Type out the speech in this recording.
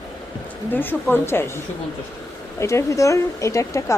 250। 250 টাকা। এটার ভিতর এটা একটা।